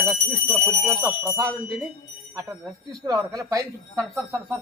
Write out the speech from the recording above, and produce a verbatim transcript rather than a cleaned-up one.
Rest తీసుకున్న కొద్దిగంత ప్రసాదం తిని అట్లా రెస్ట్ తీసుకునే వరకల్లా పైన sir sir sir sir.